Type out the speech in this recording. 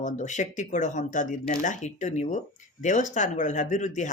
ಒಂದು ಶಕ್ತಿ ಕೊಡೋ ಅಂಥದ್ದು ಇದನ್ನೆಲ್ಲ ಇಟ್ಟು ನೀವು ದೇವಸ್ಥಾನಗಳಲ್ಲಿ ಅಭಿವೃದ್ಧಿ.